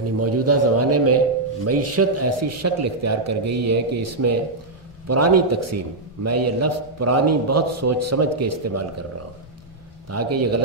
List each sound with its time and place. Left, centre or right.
0.2 s a man's voice: right
10.0 s a man's voice: right